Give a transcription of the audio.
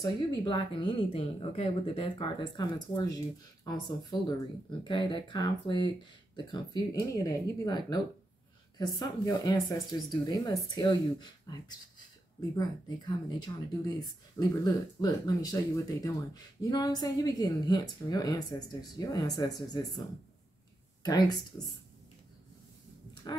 So you be blocking anything, okay, with the death card that's coming towards you on some foolery, okay? That conflict, the confusion, any of that. You be like, nope. Because something your ancestors do, they must tell you, like, Libra, they coming, they trying to do this. Libra, look, look, let me show you what they doing. You know what I'm saying? You be getting hints from your ancestors. Your ancestors is some gangsters. All